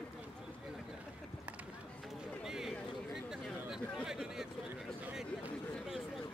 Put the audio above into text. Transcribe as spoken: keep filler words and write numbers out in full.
Niin, sitten se pitäisi aina niin, että sun heittää, koska se olisi.